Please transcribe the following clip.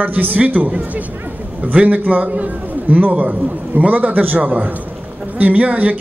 Карті світу виникла нова, молода держава, ім'я